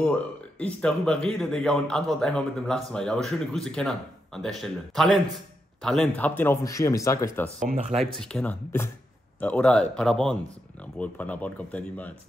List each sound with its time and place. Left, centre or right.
0.0 s a man's voice: centre
7.6 s speech: right
8.0 s a man's voice: centre